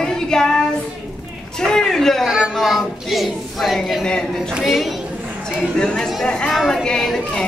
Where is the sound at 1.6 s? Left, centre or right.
Centre.